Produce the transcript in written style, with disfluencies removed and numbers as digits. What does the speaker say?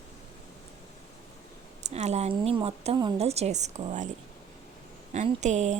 అలా అన్నీ మొత్తం ఉండలు చేసుకోవాలి. అంతే.